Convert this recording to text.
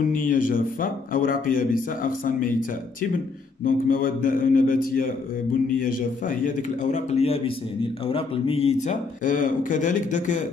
بنية جافة، أوراق يابسة، أغصان ميتة، تبن. Donc مواد نباتية بنية جافة هي ديك الأوراق اليابسة، يعني الأوراق الميتة، وكذلك داك.